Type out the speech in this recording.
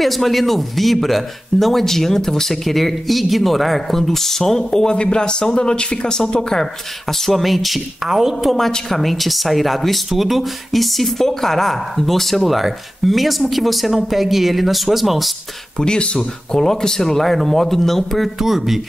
Mesmo ali no Vibra, não adianta você querer ignorar quando o som ou a vibração da notificação tocar. A sua mente automaticamente sairá do estudo e se focará no celular, mesmo que você não pegue ele nas suas mãos. Por isso, coloque o celular no modo não perturbe.